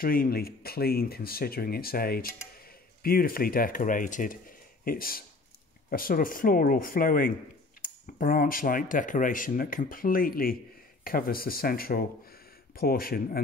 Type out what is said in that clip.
Extremely clean considering its age, beautifully decorated. It's a sort of floral flowing branch-like decoration that completely covers the central portion.